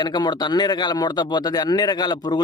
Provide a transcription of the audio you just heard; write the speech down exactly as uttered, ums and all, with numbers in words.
వెనక ముడత, అన్ని రకాల ముడత పోతుంది. అన్ని రకాల పురుగులు.